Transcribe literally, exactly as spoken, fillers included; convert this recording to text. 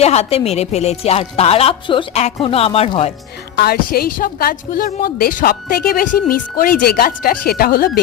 হাতে মেরে ফেলেছি, আর তার আফসোস এখনো আমার হয়। আর সেই সব গাছগুলোর মধ্যে সব থেকে বেশি মিস করি যে গাছটা, সেটা হলো।